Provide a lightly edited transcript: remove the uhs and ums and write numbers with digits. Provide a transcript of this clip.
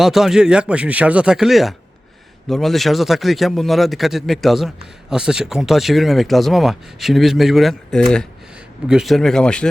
Tamam, yakma şimdi, şarja takılı ya. Normalde şarja takılıyken bunlara dikkat etmek lazım. Aslında kontağı çevirmemek lazım ama şimdi biz mecburen göstermek amaçlı.